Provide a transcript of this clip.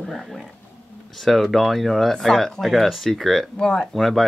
Where it went. So Dawn, you know what? I got a secret. What? When I buy